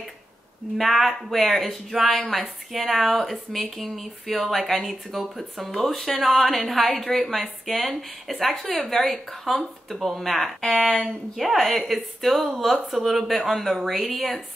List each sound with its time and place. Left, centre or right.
0.7 s a woman's voice: centre
10.6 s speech: left
11.3 s a woman's voice: centre